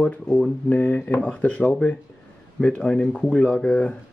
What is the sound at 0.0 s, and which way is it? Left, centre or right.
Speech, centre.